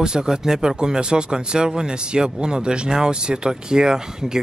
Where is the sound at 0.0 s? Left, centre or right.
Right.